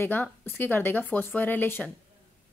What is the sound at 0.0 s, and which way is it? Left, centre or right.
A woman's voice, left.